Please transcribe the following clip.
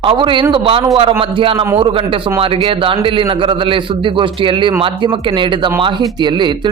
ಅವರು ಇಂದು ಭಾನುವಾರ ಮಧ್ಯಾಹ್ನ 3 ಗಂಟೆ ಸುಮಾರಿಗೆ ದಾಂಡೇಲಿ ನಗರದಲ್ಲಿ ಸುದ್ದಿಗೋಷ್ಠಿಯಲ್ಲಿ ಮಾಧ್ಯಮಕ್ಕೆ ನೀಡಿದ ಮಾಹಿತಿಯಲ್ಲಿ.